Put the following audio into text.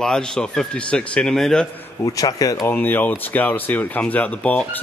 Large, so 56 centimeter. We'll chuck it on the old scale to see what comes out the box.